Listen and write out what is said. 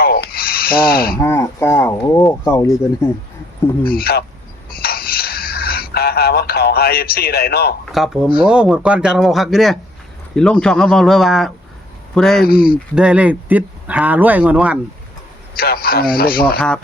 959 โอ้ เก้าอยู่ตัวนี้ ครับ หามันเข้าหาเอฟซีได้เนาะ ครับผม โอ้ งวดก่อนอาจารย์ก็บอกคักอยู่เด้ ที่ลงช่องก็บอกเลยว่า ผู้ใดได้เลขติดห้ารวยงวดวัน ครับ ครับ เออ เลขออก